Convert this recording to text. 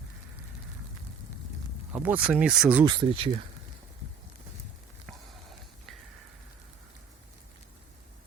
Або це місце зустрічі.